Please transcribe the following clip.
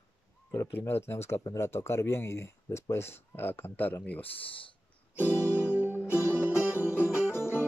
Pero primero tenemos que aprender a tocar bien y después a cantar, amigos.